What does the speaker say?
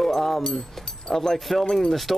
Of like filming the store.